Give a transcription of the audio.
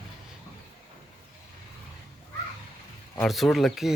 ఆడు చూడు లక్కీ.